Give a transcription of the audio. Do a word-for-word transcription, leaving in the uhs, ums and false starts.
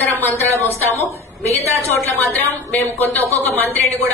మంత్రులం వస్తాము. మిగతా చోట్ల మాత్రం మేము కొంత ఒక్కొక్క మంత్రిని కూడా.